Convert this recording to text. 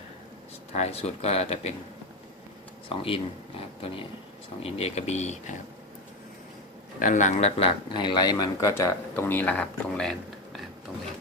ท้ายสุดก็จะเป็น 2 in นะครับ ตัวนี้ 2 in A กับ B นะครับ ด้านหลังหลักๆไฮไลท์มันก็จะตรงนี้แหละครับ ตรงแลนนะครับ ตรงแลน